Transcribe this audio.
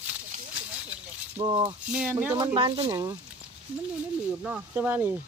บ่ แม่น มันจะมันบานเป็นหยัง มันอยู่ในหลืบเนาะ แต่ว่านี่